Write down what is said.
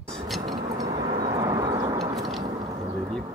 Dans des livres.